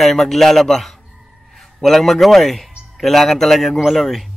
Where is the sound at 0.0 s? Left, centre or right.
Centre.